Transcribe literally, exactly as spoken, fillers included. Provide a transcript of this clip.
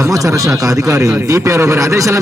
సమాచార శాఖ అధికారి డిపిఆర్ గారి ఆదేశాల.